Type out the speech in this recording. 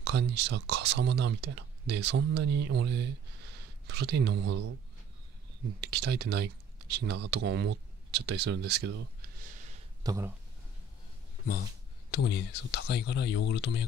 缶にしたらかさむなみたいな。で、そんなに俺、プロテイン飲むほど鍛えてないしなとか思っちゃったりするんですけど、だから、まあ、特にね、そう高いからヨーグルトメー